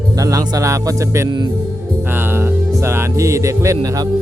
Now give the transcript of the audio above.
ด้านหลังศาลาก็จะเป็น สถานที่เด็กเล่นนะครับ